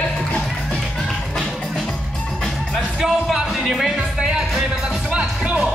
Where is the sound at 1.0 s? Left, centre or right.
Centre.